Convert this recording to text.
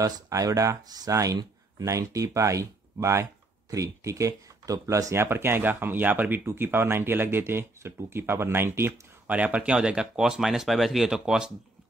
Plus iota sine 90 pi by 3, ठीक है। तो प्लस यहाँ पर क्या आएगा, हम यहाँ पर भी 2 की पावर 90 अलग देते हैं, सो 2 की पावर 90, और यहाँ पर क्या हो जाएगा, cos minus pi by 3 है तो कॉस।